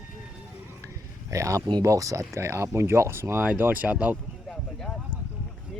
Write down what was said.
Kay Apong Box at kay Apong Jokes mga idol, shout out.